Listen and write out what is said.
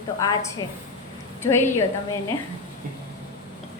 તો આ છે, જોઈ લ્યો તમે એને.